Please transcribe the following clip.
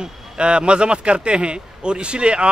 मजम्मत करते हैं और इसलिए।